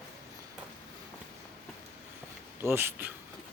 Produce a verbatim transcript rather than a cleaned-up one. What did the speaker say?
Dost.